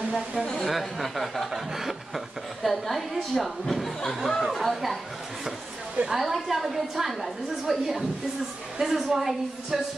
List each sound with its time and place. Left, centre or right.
0.1 s a woman's voice: right
0.7 s speech: centre
6.0 s a woman's voice: centre